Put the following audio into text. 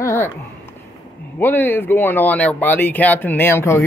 Alright. What is going on, everybody? Captain Namco